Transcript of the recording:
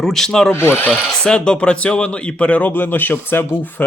Ручна робота. Все допрацьовано і перероблено, щоб це був.